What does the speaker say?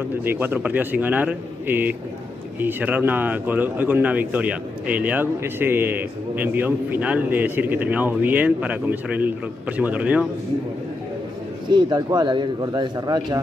De 4 partidos sin ganar y cerrar hoy con una victoria. ¿Le da ese envión final de decir que terminamos bien para comenzar el próximo torneo? Sí, tal cual, había que cortar esa racha.